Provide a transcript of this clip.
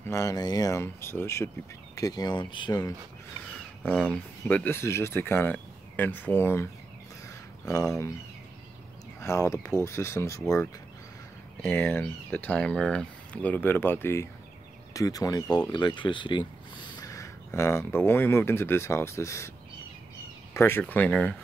9 a.m., so it should be kicking on soon. But this is just to kind of inform how the pool systems work and the timer, a little bit about the 220 volt electricity. But when we moved into this house, this pressure cleaner